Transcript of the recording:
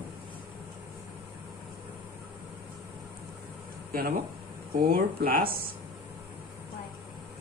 কিমান হ'ব? 4 প্লাছ।